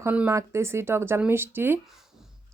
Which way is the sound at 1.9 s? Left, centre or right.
Centre.